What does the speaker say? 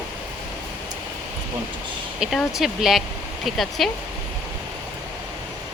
50। এটা হচ্ছে ব্ল্যাক, ঠিক আছে।